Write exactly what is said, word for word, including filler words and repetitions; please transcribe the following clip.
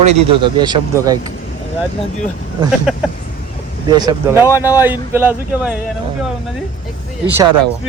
છોડી દીધું તો બે શબ્દો કંઈક. આજના દિવસ બે શબ્દો. નવા નવા ઇન પેલા શું કહેવાય એને, શું કહેવાય નથી? ઈશારાઓ.